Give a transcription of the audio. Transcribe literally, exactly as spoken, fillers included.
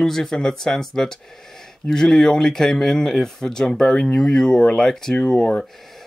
In that sense that usually you only came in if John Barry knew you or liked you or.